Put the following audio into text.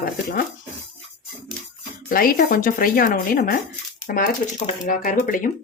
வறுத்துக்கலாம். லைட்டாக கொஞ்சம் ஃப்ரை ஆன உடனே நம்ம அரைச்சி வச்சிருக்கோம் பார்த்தீங்களா கருவேப்பிலையும்.